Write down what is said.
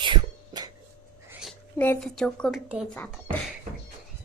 Neyse, çok komik değil zaten.